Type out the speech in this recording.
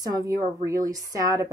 Some of you are really sad